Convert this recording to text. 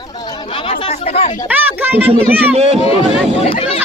খুব সুন্দর, খুব সুন্দর।